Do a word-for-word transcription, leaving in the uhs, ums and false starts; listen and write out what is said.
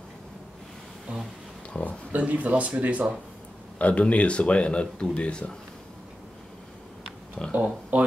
Oh. Oh. Then live the last few days ah. I don't need to survive another two days. Ah. Oh, oh.